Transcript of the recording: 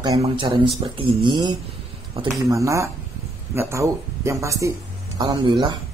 Emang caranya seperti ini atau gimana, nggak tahu. Yang pasti alhamdulillah.